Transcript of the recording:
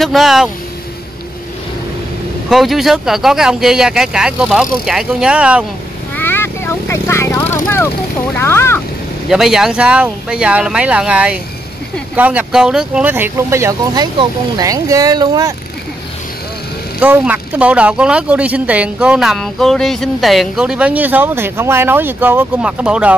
Sức nữa không? Cô chú Sức rồi có cái ông kia ra cãi cãi cô bỏ cô chạy, cô nhớ không? À, cái ông cãi cãi đó, ông ở khu phố đó. Giờ bây giờ làm sao? Bây giờ là mấy lần rồi? Con gặp cô đó, con nói thiệt luôn, bây giờ con thấy cô con nản ghê luôn á. Cô mặc cái bộ đồ, con nói cô đi xin tiền, cô nằm, cô đi xin tiền, cô đi bán vé số, thiệt không ai nói gì cô á, cô mặc cái bộ đồ.